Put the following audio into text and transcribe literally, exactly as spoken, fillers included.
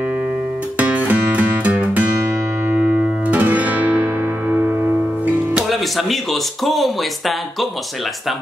Hola mis amigos, ¿cómo están? ¿Cómo se la están